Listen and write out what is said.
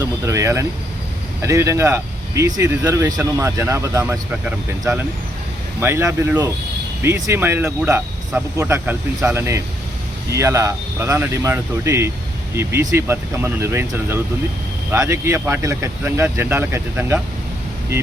ముద్ర వేయాలని, అదేవిధంగా BC reservation మా జనాభా దామాషి ప్రకారం పెంచాలని, మహిళా బిల్లులో బీసీ మహిళలకు కూడా సబ్ కోటా కల్పించాలని ఇవాళ ప్రధాన డిమాండ్ తోటి ఈ బీసీ బతుకమ్మను నిర్వహించడం జరుగుతుంది. రాజకీయ పార్టీలకు ఖచ్చితంగా, జెండాలకు ఖచ్చితంగా ఈ